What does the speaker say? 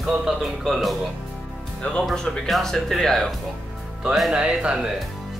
Δικό του ατομικό λόγο. Εγώ προσωπικά σε τρία έχω. Το ένα ήταν